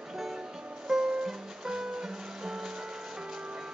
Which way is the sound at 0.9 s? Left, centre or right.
Centre.